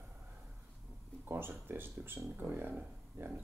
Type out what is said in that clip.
konserttiesityksen, mikä on jäänyt.